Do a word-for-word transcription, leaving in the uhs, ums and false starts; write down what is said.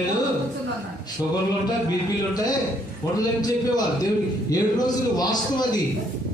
షుగర్లు ఉంటాయి, బీపీలు ఉంటాయి, ఉండలేని చెప్పేవారు. దేవుడు ఏడు రోజులు వాస్తవం అది.